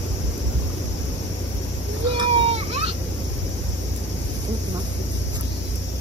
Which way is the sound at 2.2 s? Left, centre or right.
Centre.